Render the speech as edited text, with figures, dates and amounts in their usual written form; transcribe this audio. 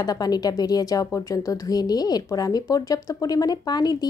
সাদা পানিটা বেরিয়ে যাওয়া পর্যন্ত ধুয়ে নিয়ে এরপর আমি পর্যাপ্ত পরিমাণে পানি দিয়ে।